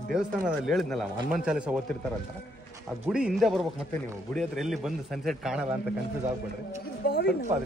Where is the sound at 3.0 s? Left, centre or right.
Centre.